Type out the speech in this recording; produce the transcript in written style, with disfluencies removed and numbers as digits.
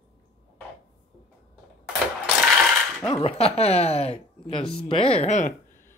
All right. Got a spare, huh?